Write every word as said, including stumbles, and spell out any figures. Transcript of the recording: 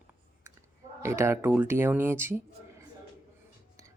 এটা একটু উল্টিয়েও নিয়েছি।